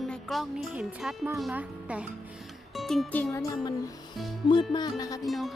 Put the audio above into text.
ในกล้องนี่เห็นชัดมากนะ แต่ จริง ๆ แล้วเนี่ยมัน มืดมากนะคะพี่น้อง.